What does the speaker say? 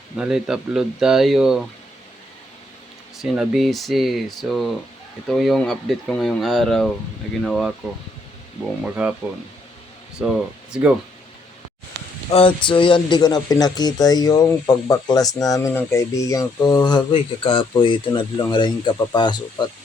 Na-late upload tayo kasi na busy. So, ito yung update ko ngayong araw na ginawa ko buong maghapon. So, let's go! At so yan, di ko na pinakita yung pagbaklas namin ng kaibigan ko. Hagoy, kakapoy ito na lang rin kapapaso pat.